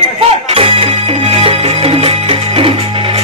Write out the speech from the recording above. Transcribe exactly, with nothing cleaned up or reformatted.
Four.